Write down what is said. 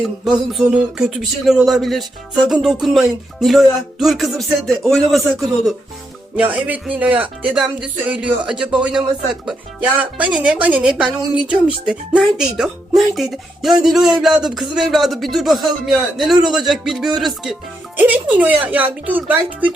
Bakın sonu kötü bir şeyler olabilir. Sakın dokunmayın. Niloya dur kızım sen de oynama sakın onu. Ya evet Niloya, dedem de söylüyor. Acaba oynamasak mı? Ya bana ne, bana ne, ben oynayacağım işte. Neredeydi o? Neredeydi? Ya Niloya evladım, kızım evladım, bir dur bakalım ya. Neler olacak bilmiyoruz ki. Evet Niloya ya bir dur, belki kötü.